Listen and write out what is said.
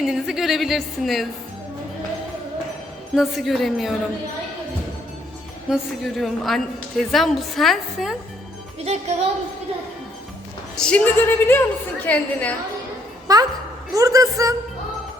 Kendinizi görebilirsiniz. Nasıl göremiyorum? Nasıl görüyorum? Teyzem bu sensin. Bir dakika ben bir dakika. Şimdi görebiliyor musun kendini? Bak buradasın.